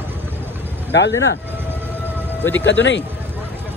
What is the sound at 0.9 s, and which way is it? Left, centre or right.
Speech, left.